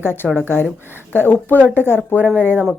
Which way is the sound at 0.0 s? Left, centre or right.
Left.